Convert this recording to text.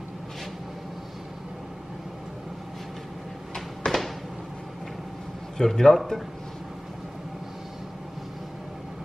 Fior di latte.